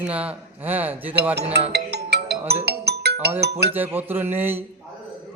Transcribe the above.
না, হ্যাঁ, যেতে পারছি না। আমাদের পরিচয়পত্র নেই।